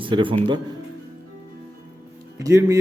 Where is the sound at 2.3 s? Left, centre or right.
Centre.